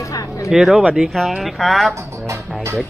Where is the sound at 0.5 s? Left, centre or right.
Centre.